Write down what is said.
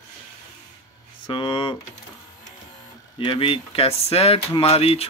सो ये भी कैसेट हमारी।